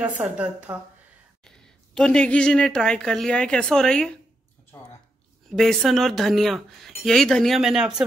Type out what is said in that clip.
Sir दर्द था। तो नेगी जी ने ट्राई कर लिया है, कैसा हो रहा है ये? अच्छा हो रहा है। बेसन और धनिया, यही धनिया मैंने आपसे।